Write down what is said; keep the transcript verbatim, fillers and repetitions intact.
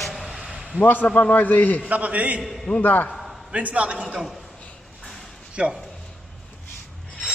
Mostra pra nós aí, Rick. Dá pra ver aí? Não dá. Vem desse lado aqui então. Aqui, ó.